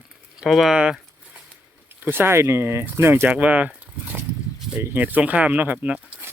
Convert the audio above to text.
เพราะว่า ผู้ชายนี่เนื่องจากว่า เหตุสงครามเนาะครับเนาะ